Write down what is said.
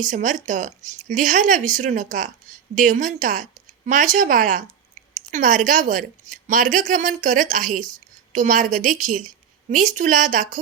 समर्थ लिहायला विसरू नका. देव म्हणतात, माझ्या बाळा, मार्गावर मार्गक्रमण करत आहेस, तो मार्ग देखील मीच तुला दाखव.